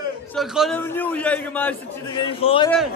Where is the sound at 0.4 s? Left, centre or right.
Centre.